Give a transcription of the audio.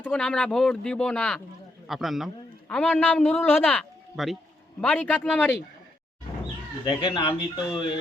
তখন আমরা ভোট দিব না। আপনার নাম? আমার নাম নুরুল হুদা। বাড়ি? বাড়ি কাতলামারি। দেখেন, আমি তো।